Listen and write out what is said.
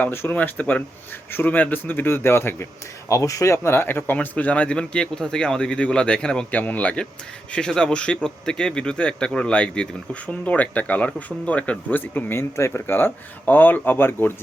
আমাদের শোরুমে আসতে পারেন। শোরুমের অ্যাড্রেস কিন্তু ভিডিওতে দেওয়া থাকবে। অবশ্যই আপনারা একটা কমেন্টস করে জানিয়ে দিবেন কে কোথা থেকে আমাদের ভিডিওগুলো দেখেন এবং কেমন লাগে। সে সাথে অবশ্যই প্রত্যেকে ভিডিওতে একটা করে লাইক দিয়ে দিবেন। খুব সুন্দর একটা কালার, খুব সুন্দর একটা ড্রেস, একটু মেইন টাইপের colour, all over gorgeous.